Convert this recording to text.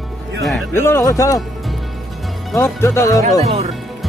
Nah, lho lho lho. Lur, lur, lur. Lur.